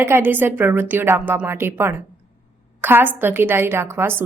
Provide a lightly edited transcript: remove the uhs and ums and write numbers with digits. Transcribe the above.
ગેરકાયદેસર પ્રવૃત્તિઓ ડામવા માટે પણ ખાસ તકેદારી રાખવા.